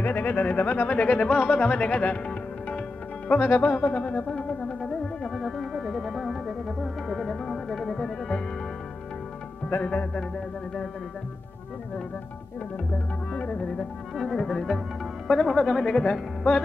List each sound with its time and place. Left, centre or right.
0.0 s speech: left
3.3 s speech: left
3.9 s music: left
4.3 s music: centre
5.3 s music: centre
13.6 s speech: centre
14.1 s music: centre
15.2 s speech: centre